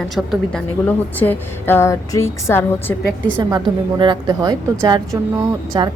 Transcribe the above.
সত্যবিধান, এগুলো হচ্ছে ট্রিক্স আর হচ্ছে প্র্যাকটিসের মাধ্যমে মনে রাখতে হয়। তো যার জন্য যার